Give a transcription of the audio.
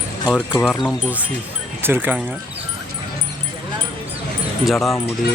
அவருக்கு வர்ணம் பூசி வச்சுருக்காங்க. ஜடாமுடி.